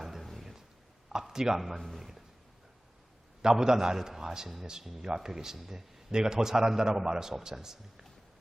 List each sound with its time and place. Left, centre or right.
0.0 s a sound: centre
1.2 s a man's voice: centre
1.6 s a man's voice: centre
3.4 s a man's voice: centre